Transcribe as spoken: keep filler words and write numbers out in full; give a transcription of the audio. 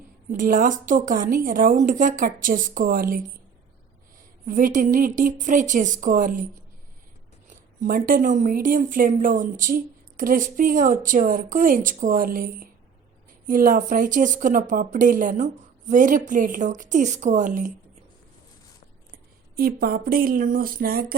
గ్లాస్తో కానీ రౌండ్గా కట్ చేసుకోవాలి. వీటిని డీప్ ఫ్రై చేసుకోవాలి. మంటను మీడియం ఫ్లేమ్లో ఉంచి క్రిస్పీగా వచ్చే వరకు వేయించుకోవాలి. ఇలా ఫ్రై చేసుకున్న పాపడీలను వేరే ప్లేట్లోకి తీసుకోవాలి. ఈ పాపడీలను స్నాక్.